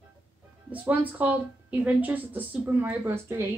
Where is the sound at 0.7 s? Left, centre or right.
Centre.